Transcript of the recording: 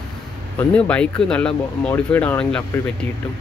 ഒന്ന് ബൈക്ക് നല്ല മോഡിഫൈഡ് ആണെങ്കിൽ അപ്പോഴും പെറ്റി കിട്ടും.